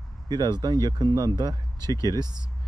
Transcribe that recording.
Birazdan yakından da çekeriz.